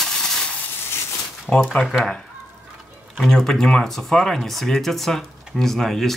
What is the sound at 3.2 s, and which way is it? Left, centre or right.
Speech, centre.